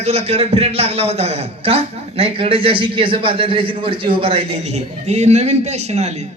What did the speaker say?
तुला करंट फिरंट लागला होता का? का? नाही, कडे अशी केस बाजारल्याची वरची उभा राहिलेली. ती नवीन फॅशन आली.